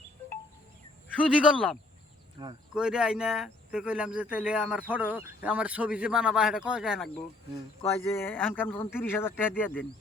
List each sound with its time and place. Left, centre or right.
1.0 s speech: centre
2.4 s speech: centre
2.7 s speech: centre
8.1 s speech: centre